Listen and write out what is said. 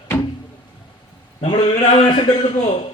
നമ്മൾ വിവരാവകാശം എടുത്തപ്പോ.